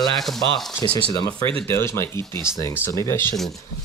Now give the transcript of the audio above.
Black box. Okay, seriously, I'm afraid the Doge might eat these things, so maybe I shouldn't.